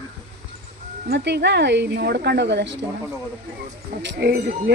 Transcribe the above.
ಮತ್ತೆ ಈಗ ನೋಡ್ಕೊಂಡು ಹೋಗೋದಷ್ಟೇ. ನೋಡ್ಕೊಂಡು ಹೋಗೋದಷ್ಟೇ.